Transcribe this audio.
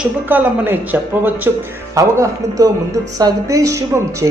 శుభకాలమనే చెప్పవచ్చు. అవగాహనతో ముందుకు సాగితే శుభం.